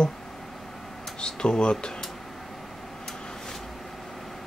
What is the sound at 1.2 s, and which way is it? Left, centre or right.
Speech, centre.